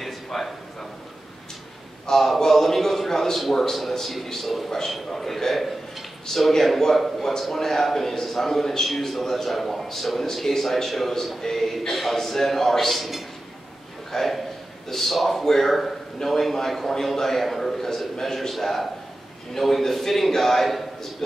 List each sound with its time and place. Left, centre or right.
0.0 s a sound: centre
2.0 s a man's voice: centre
4.6 s a man's voice: centre